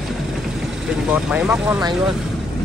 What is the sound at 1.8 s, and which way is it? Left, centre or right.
Speech, centre.